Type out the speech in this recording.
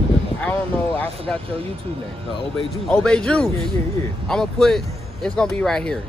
I don't know. I forgot your YouTube name. No, Obey Juice. Obey Juice. Yeah. I'm gonna put, it's gonna be right here.